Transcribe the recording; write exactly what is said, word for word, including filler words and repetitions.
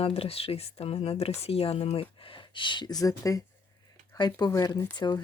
Над рашистами, над росіянами. Щ- За те, хай повернеться.